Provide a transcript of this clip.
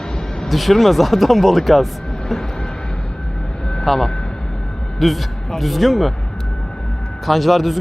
Düşürme, zaten balık az. Tamam. Düzgün mü? Kancılar düzgün.